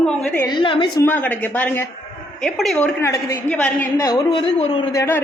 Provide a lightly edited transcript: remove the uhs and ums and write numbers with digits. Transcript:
அவங்க இது எல்லாமே சும்மா கிடக்கு பாருங்க. எப்படி ஒர்க் நடக்குது இங்கே பாருங்க. இந்த ஒரு ஒரு ஒரு ஒரு இடம்.